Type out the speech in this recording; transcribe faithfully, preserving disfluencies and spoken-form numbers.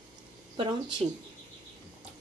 Prontinho.